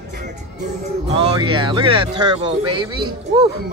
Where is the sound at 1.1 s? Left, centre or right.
Centre.